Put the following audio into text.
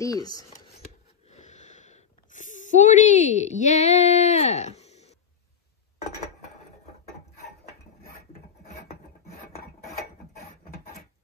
These. 40! Yeah!